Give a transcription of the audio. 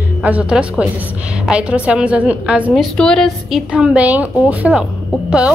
As outras coisas. Aí trouxemos as misturas e também o filão. O pão.